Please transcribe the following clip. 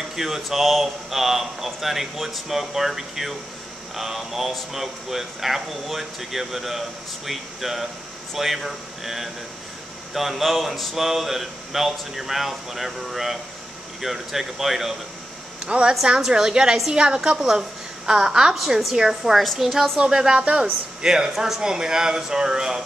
Barbecue. It's all authentic wood smoke barbecue, all smoked with applewood to give it a sweet flavor, and it done low and slow that it melts in your mouth whenever you go to take a bite of it. Oh, that sounds really good. I see you have a couple of options here for us. Can you tell us a little bit about those? Yeah, the first one we have is our